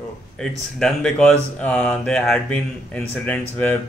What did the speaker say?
It's done because there had been incidents where